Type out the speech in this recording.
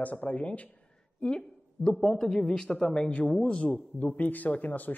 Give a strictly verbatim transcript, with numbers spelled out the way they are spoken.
Para a gente. E do ponto de vista também de uso do Pixel aqui na sua